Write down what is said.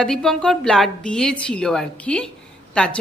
Dipankar blood দিয়েছিল আর কি, তার।